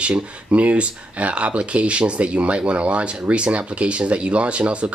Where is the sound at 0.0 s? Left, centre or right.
Right.